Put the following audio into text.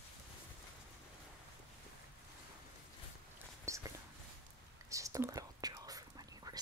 Just gonna, it's just a little drill from when you were.